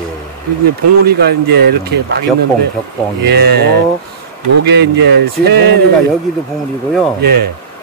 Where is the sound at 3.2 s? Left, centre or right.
Right.